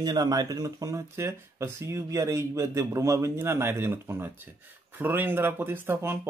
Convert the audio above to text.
আর nitrogen উৎপন্ন হচ্ছে, বা CuBr HBr দিয়ে ব্রোমোবেনজিন আর নাইট্রোজেন উৎপন্ন হচ্ছে। ফ্লোরিন দ্বারা প্রতিস্থাপন।